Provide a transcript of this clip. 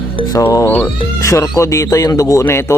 So, sure ko dito yung dugo na ito.